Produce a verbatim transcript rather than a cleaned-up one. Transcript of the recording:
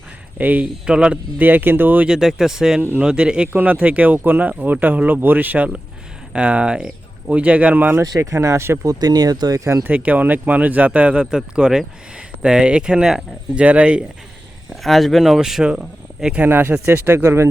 এই ট্রলার দিয়ে কিন্তু ওই যে দেখতেছেন নদীর এক কোণা থেকে ও কোণা, ওটা হলো বরিশাল। ওই জায়গার মানুষ এখানে আসে প্রতিনিয়ত, এখান থেকে অনেক মানুষ যাতায়াত করে। তাই এখানে যারাই আসবেন অবশ্য এখানে আসার চেষ্টা করবেন।